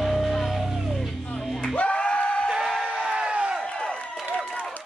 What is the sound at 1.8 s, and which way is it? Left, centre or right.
Music, left.